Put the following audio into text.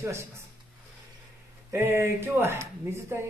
はします。今日は水谷。